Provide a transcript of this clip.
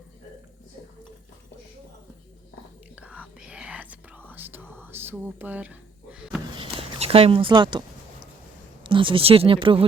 Капець, просто супер. Чекаємо Злату. У нас вечірня прогулянка.